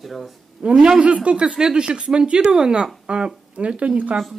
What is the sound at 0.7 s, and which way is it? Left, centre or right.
Speech, right.